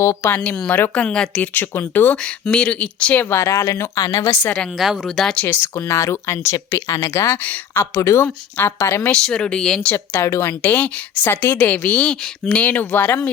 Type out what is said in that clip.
కోపాన్ని మరొకంగా తీర్చుకుంటూ మీరు ఇచ్చే వరాలను అనవసరంగా వృధా చేసుకున్నారు అని చెప్పి అనగా, అప్పుడు ఆ పరమేశ్వరుడు ఏం చెప్తాడు అంటే, సతీదేవి, నేను వరం